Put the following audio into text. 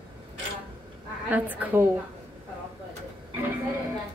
Yeah. I That's cool. Got cut off, but they said it back.